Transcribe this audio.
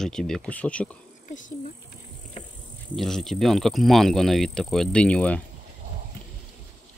Держи тебе кусочек. Спасибо. Держи тебе. Он как манго на вид такое, дыневое.